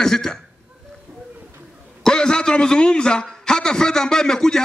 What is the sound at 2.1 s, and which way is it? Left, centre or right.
A man's voice, centre.